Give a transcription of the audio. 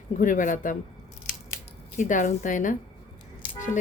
ঘুরে বেড়াতাম। কি দারুণ, তাই না? আসলে।